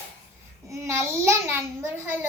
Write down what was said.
நல்ல நண்பர்களோடு.